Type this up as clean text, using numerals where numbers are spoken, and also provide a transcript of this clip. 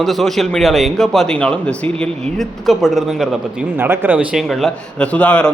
வந்து சோஷியல் மீடியாவில் எங்கே பார்த்தீங்கனாலும் இந்த சீரியல் இழுக்கப்படுறதுங்கிறத பற்றியும் நடக்கிற விஷயங்களில் இந்த சுதாகர்.